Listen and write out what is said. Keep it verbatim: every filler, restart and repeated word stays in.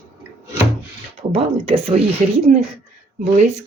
Побалуйте своїх рідних, близьких.